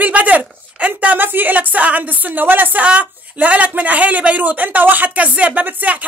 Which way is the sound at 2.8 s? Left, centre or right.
Right.